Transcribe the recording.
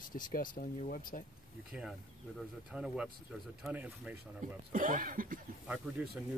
Discussed on your website? You can. There's a ton of information on our website. I produce a new